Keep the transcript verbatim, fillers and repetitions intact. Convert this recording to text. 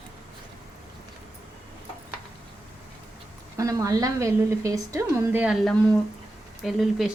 మనం అల్లం వెల్లుల్లి పేస్ట్ ముందే అల్లము వెల్లుల్లి పేస్ట్.